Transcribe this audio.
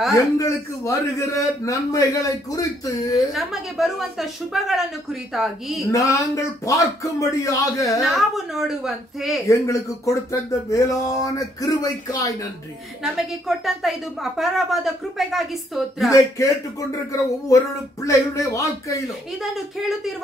எங்களுக்கு வருகிற நன்மைகளை குறித்து ನಮಗೆ ಬರುವಂತ ಶುಭಗಳನ್ನು ಕುರಿತಾಗಿ நாங்கள் பார்க்கும்படியாக ನಾವು ನೋಡುವಂತೆ எங்களுக்கு கொடுத்த இந்த மேலான கிருபைக்காய் நன்றி. ನಮಗೆ ಕೊಟ್ಟಂತ ಇದು ಅಪಾರವಾದ ಕೃಪೆಗಾಗಿ ಸ್ತೋತ್ರ. இதை கேட்டுக்கொண்டிருக்கிற ஒவ்வொரு பிள்ளைகளுடைய வாழ்க்கையிலும் ಇದನ್ನು ಕೇಳುತ್ತಿರುವ.